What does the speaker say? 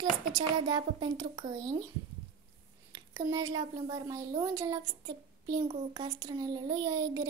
Specială de apă pentru câini. Când mergi la plimbări mai lungi, în loc să te plimbi cu castronelul lui, o iei direct.